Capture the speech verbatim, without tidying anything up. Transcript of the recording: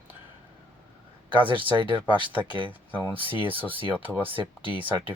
কাজের সাইডের পাশ থাকে, যেমন সিএসওসি অথবা সেফটি সার্টিফিকেট।